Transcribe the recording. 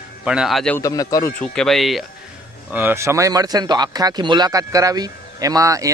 પણ આજે હું તમને કરું છું કે ભાઈ સમય મળશે ને તો આખે આખી મુલાકાત કરાવી. એમાં.